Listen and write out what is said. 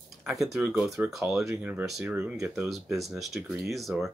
I could go through a college or university route and get those business degrees, or